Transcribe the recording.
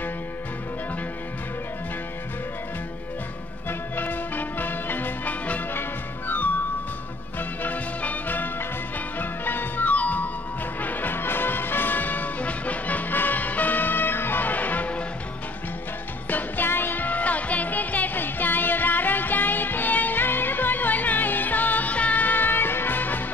สุขใจเศร้าใจเสียใจปลื้มใจร่าเริงใจเพียงไหนและควรหวนให้โศกสัน